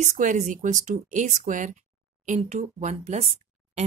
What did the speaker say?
Square is equals to a square into 1 plus m.